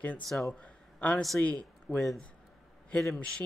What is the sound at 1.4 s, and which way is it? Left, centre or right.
Speech, left.